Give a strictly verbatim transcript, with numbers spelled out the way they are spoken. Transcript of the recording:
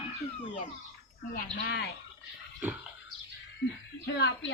ขี้เกียจไม่อยากได้ เวลาเปลี่ยน